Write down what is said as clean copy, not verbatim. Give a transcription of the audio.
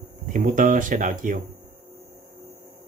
Thì motor sẽ đảo chiều.